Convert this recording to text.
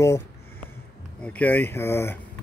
Okay.